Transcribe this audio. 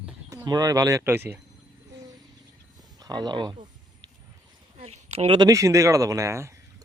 মোটামুটি ভালোই একটা হয়েছে, খাওয়া যাবো। ওগুলো তো মেশিন দিয়ে কাটা যাবো না।